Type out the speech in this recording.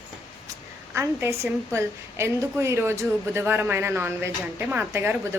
అంతే, సింపుల్. ఎందుకు ఈరోజు బుధవారం అయినా నాన్ వెజ్ అంటే మా అత్తగారు బుధవారం.